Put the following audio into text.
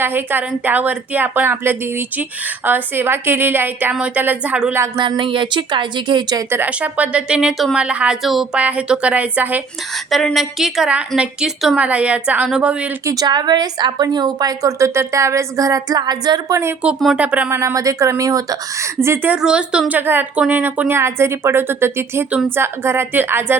आहे, कारण त्यावरती आपण आपल्या देवीची सेवा केलेली आहे, त्यामुळे त्याला झाडू लागणार नाही याची काळजी घ्यायची आहे. तर अशा पद्धतीने तुम्हाला हा जो उपाय आहे तो करायचा आहे. तर नक्की करा, नक्कीच तुम्हाला याचा अनुभव येईल की ज्यावेळेस आपण हे उपाय करतो तर त्यावेळेस घरातलं आजारपण हे खूप मोठ्या प्रमाणामध्ये कमी होतं. जिथे रोज तुमच्या घरात कोणी ना कोणी आजारी पडत होतं तिथे तुमचा घरातील आजार.